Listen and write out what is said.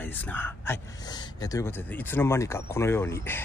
ですな。はい。ということで、いつの間にかこのように。